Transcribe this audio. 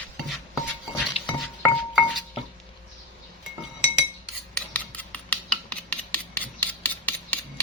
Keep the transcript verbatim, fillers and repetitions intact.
(no speech)